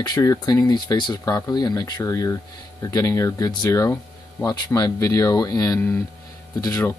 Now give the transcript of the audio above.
Make sure you're cleaning these faces properly and make sure you're getting your good zero. Watch my video in the digital